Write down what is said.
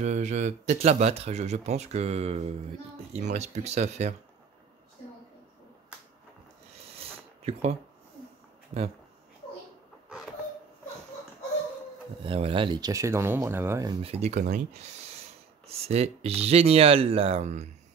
Je peut-être la battre, je pense que il me reste plus que ça à faire. Tu crois? Ah. Ah, voilà, elle est cachée dans l'ombre là-bas, elle me fait des conneries. C'est génial.